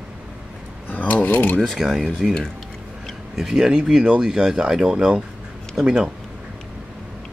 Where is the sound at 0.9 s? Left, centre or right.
Left.